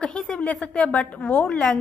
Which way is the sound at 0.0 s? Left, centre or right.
Centre.